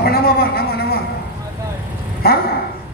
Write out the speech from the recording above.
Apa nama bang? Nama. Ha?